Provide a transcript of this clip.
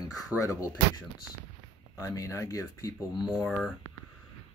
Incredible patience. I mean, I give people more